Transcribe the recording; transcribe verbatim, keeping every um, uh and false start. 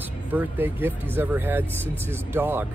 Birthday gift he's ever had since his dog.